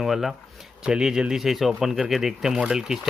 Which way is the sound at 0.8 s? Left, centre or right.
Centre.